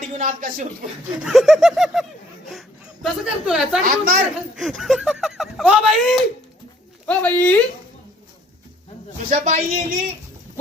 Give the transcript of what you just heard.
घेऊन आत कशी होतो? तसं करतोय. हाक मार. O by, O by. सुशाबाई येली.